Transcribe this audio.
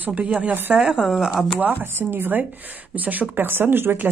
Ils sont payés à rien faire, à boire, à s'enivrer, mais ça choque personne. Je dois être la